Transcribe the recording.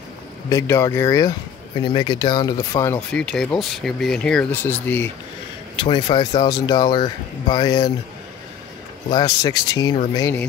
Big dog area. When you make it down to the final few tables, you'll be in here. This is the $25,000 buy-in, last 16 remaining.